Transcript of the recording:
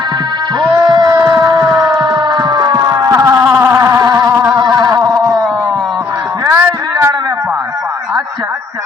ও এই বিরাট ব্যাপার। আচ্ছা।